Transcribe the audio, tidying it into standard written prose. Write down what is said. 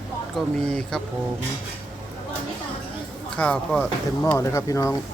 ก็มีครับผม ข้าวก็เต็มหม้อเลยครับพี่น้อง